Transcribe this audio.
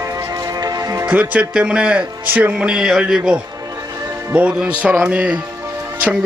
그 죄 때문에 지옥문이 열리고 모든 사람이 천국.